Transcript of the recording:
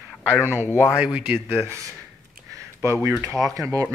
I don't know why we did this, but we were talking about